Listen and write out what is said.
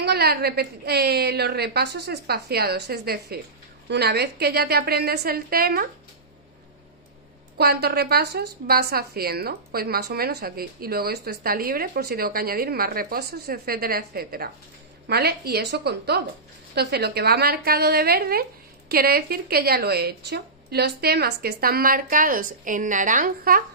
Tengo los repasos espaciados, es decir, una vez que ya te aprendes el tema, ¿cuántos repasos vas haciendo? Pues más o menos aquí. Y luego esto está libre por si tengo que añadir más repasos, etcétera, etcétera. ¿Vale? Y eso con todo. Entonces lo que va marcado de verde quiere decir que ya lo he hecho. Los temas que están marcados en naranja